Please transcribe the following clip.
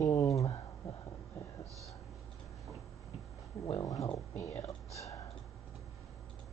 Team that will help me out.